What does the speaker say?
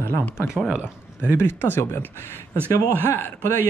Den här lampan, klarar jag det? Det här är Brittas jobb egentligen. Jag ska vara här på det här.